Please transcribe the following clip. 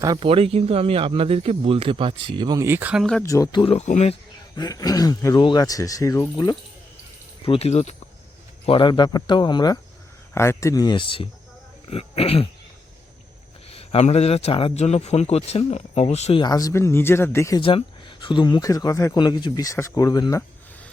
তারপরেই কিন্তু আমি আপনাদেরকে বলতে পারছি। এবং এখানকার যত রকমের রোগ আছে সেই রোগগুলো প্রতিরোধ করার ব্যাপারটাও আমরা আয়ত্তে নিয়ে এসেছি। আপনারা যারা চারার জন্য ফোন করছেন অবশ্যই আসবেন, নিজেরা দেখে যান, শুধু মুখের কথায় কোনো কিছু বিশ্বাস করবেন না।